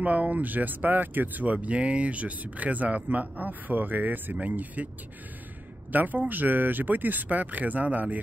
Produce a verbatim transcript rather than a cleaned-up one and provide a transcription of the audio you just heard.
Monde, j'espère que tu vas bien. Je suis présentement en forêt, c'est magnifique. Dans le fond, je n'ai pas été super présent dans les